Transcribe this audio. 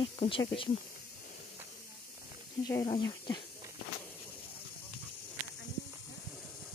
Cũng chơi cái chung. Rơi rồi nhau chả.